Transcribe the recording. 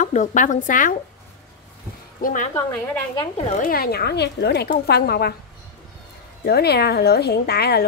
Được 3 phân 6. Nhưng mà con này nó đang gắn cái lưỡi nhỏ nha, lưỡi này có 1 phân 1 à. Lưỡi này là lưỡi hiện tại là.